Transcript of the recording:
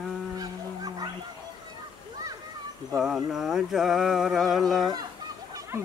बन जरल।